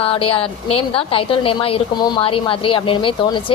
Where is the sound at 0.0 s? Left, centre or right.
Left.